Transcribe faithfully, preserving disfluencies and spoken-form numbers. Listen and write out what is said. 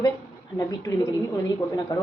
আর না বিট্টু রিমিকে রিমি কোনোদিনই করবে না, কারণ।